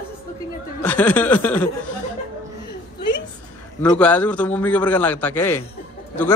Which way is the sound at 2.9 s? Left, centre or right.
Left.